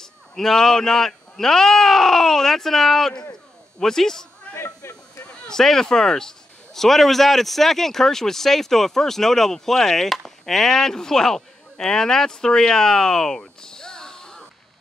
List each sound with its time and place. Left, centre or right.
0.0 s a man's voice: centre
4.8 s speech: left
5.5 s a man's voice: centre
13.6 s music: centre